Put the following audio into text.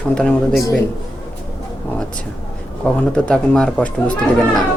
সন্তানের মতো দেখবেন? ও আচ্ছা, কখনো তো তাকে মার কষ্ট বুঝতে দেবেন না।